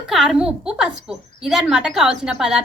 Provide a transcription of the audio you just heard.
కారము, ఉప్పు, పసుపు, ఇదన్నమాట కావాల్సిన పదార్థాలు.